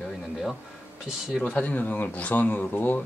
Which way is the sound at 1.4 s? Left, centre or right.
Left.